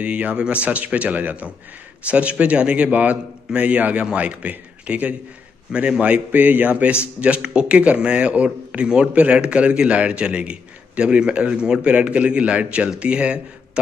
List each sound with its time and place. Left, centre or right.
0.0 s a man's voice: right